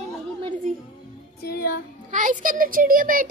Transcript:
मेरी मर्जी। चिड़िया, हाँ इसके अंदर चिड़िया बैठी।